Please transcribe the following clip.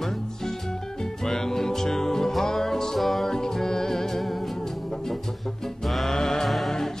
When two hearts are caring.